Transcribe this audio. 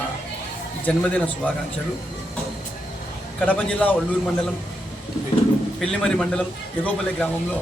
జన్మదిన శుభాకాంక్షలు. కడప జిల్లా వల్లూరు మండలం పెండ్లిమర్రి మండలం ఎగువపల్లి గ్రామంలో.